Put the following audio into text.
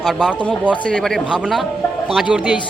আর 12তম বর্ষের এবারে ভাবনা পাঁজর দিয়ে।